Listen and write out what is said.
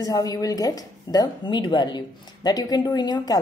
This is how you will get the mid value that you can do in your calculator.